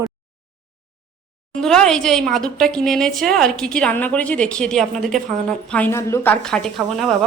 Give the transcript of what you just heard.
বন্ধুরা, এই যে এই মাদুরটা কিনে এনেছে, আর কি কি রান্না করেছি দেখিয়ে দিই আপনাদেরকে ফাইনাল লুক। আর খাটে খাবো না বাবা।